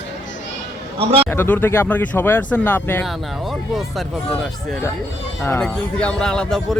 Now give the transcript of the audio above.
আমরা এত দূর থেকে আপনার কি সবাই আসছেন না আপনি? না না, অল্প 4-5 জন আসছে আর কি। হ্যাঁ। অনেকদিন থেকে আমরা আলাদা।